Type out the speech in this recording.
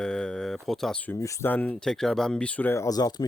Potasyum. Üstten tekrar ben bir süre azaltmıştım.